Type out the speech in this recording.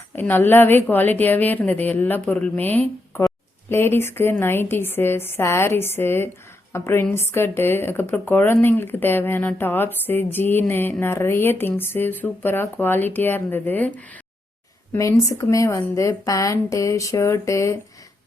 நல்லாவே குவாலிட்டியாகவே இருந்தது எல்லா பொருளுமே. லேடிஸ்க்கு நைட்டிஸு, சாரீஸு, அப்புறம் இன்ஸ்கர்ட்டு, அதுக்கப்புறம் குழந்தைங்களுக்கு தேவையான டாப்ஸு, ஜீனு, நிறைய திங்ஸு சூப்பராக குவாலிட்டியாக இருந்தது. மென்ஸுக்குமே வந்து பேண்ட்டு, ஷர்ட்டு.